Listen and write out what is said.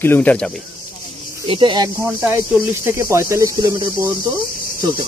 Kilometre যাবে? এটা 1 ঘন্টায় 40 থেকে 45 কিলোমিটার পর্যন্ত চলতে পারে।